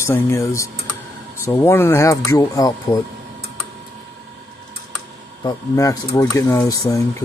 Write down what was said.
Thing is. So 1.5 joule output. About max that we're getting out of this thing.